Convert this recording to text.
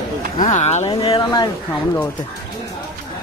వాళ్ళు ఏం చేయాలన్నా కామన్గా అవుతాయి.